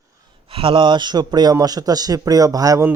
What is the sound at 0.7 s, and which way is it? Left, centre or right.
Speech, right.